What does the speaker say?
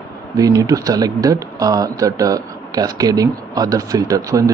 We need to select that cascading other filter. So in the